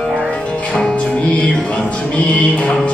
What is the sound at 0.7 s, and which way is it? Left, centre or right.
Music, centre.